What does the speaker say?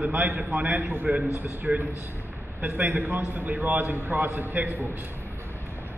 The major financial burdens for students has been the constantly rising price of textbooks.